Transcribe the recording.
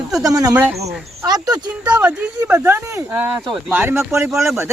તો તમને હમણાં આ તો ચિંતા વધી ગઈ બધાની. આ શું વધી? મારી મગફળી પડે બધા.